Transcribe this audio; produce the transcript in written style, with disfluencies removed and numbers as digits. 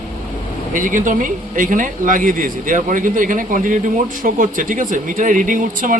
এই যে কিন্তু আমি এইখানে লাগিয়ে দিয়েছি, দেওয়ার পরে কিন্তু এখানে continuity mode show করছে, ঠিক আছে। মিটারে রিডিং উঠছে মানে।